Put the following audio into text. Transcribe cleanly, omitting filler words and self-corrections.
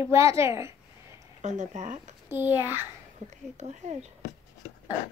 Weather. On the back? Yeah. Okay, go ahead.